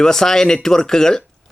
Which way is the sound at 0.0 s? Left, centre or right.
Centre.